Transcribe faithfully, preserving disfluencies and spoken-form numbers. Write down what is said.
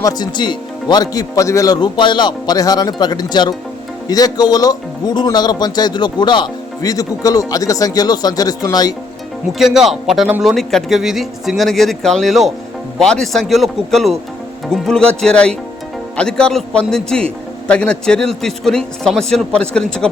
పరామర్శించి వారికి పదివేల రూపాయల పరిహారాన్ని ప్రకటించారు. ఇదే కోవలో గూడూరు నగర పంచాయతీలో కూడా వీధి కుక్కలు అధిక సంఖ్యలో సంచరిస్తున్నాయి. ముఖ్యంగా పట్టణంలోని కటిక వీధి, సింగనగిరి కాలనీలో భారీ సంఖ్యలో కుక్కలు గుంపులుగా చేరాయి. అధికారులు స్పందించి తగిన చర్యలు తీసుకుని సమస్యను పరిష్కరించక.